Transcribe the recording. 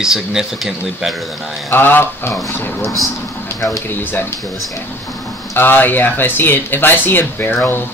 He's significantly better than I am. Oh shit, whoops. I probably could have used that to kill this guy. Yeah, if I see a barrel.